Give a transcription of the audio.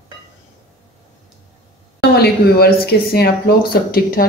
अस्सलाम वालेकुम व्यूअर्स, कैसे हैं आप लोग? सब ठीक ठाक?